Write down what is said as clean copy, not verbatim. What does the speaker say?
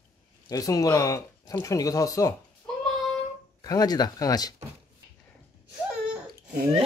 외숙모랑 삼촌 이거 사왔어. 강아지다, 강아지.